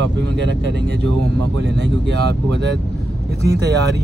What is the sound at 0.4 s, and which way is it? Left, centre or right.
Speech, right.